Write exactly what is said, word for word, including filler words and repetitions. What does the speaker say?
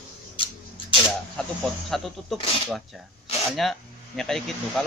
Ya satu bot, satu tutup gitu aja. Soalnya ya kayak gitu. Kalau